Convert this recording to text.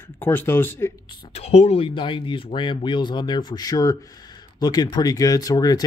Of course, those totally 90s Ram wheels on there for sure. Looking pretty good. So we're going to take